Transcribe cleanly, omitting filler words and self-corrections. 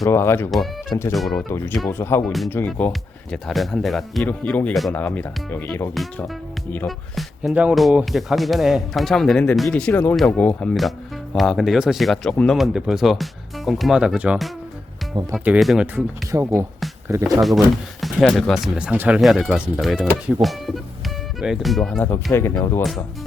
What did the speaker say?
들어와가지고 전체적으로 또 유지 보수하고 있는 중이고, 이제 다른 한 대가 1호기가 또 나갑니다. 여기 1호기 있죠. 1호 현장으로 이제 가기 전에 상차하면 되는데 미리 실어 놓으려고 합니다. 와, 근데 6시가 조금 넘었는데 벌써 껌껌하다, 그죠? 밖에 외등을 켜고 그렇게 작업을 해야 될 것 같습니다. 상차를 해야 될 것 같습니다. 외등을 켜고 외등도 하나 더 켜야겠네, 어두워서.